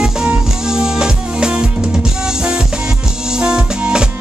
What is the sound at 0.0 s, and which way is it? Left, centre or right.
Music, centre.